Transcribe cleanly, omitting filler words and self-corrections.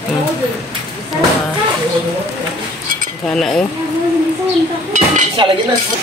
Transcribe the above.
Kana eh. Isa lagi na.